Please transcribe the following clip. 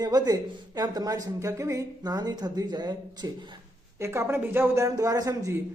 વધે એમ તમારી સંખ્યા કેવી નાની થતી જાય છે. એક આપણે બીજા ઉદાહરણ દ્વારા સમજીએ.